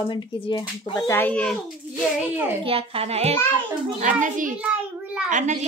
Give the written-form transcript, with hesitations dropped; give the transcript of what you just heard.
Comment कीजिए, हमको बताइए यही है क्या खाना है। अन्ना जी, अन्ना जी।